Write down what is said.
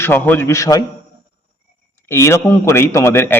সহজ বিষয়। এইরকম করেই তোমাদের।